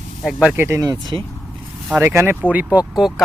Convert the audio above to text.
একবার কেটে নিয়েছি। আর এখানে পরিপক্ক।